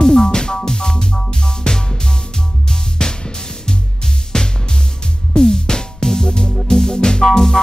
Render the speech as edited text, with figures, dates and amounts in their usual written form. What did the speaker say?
(no speech)